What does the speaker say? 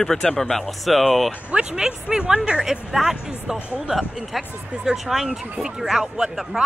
Super temperamental, so. Which makes me wonder if that is the holdup in Texas, because they're trying to figure out what the problem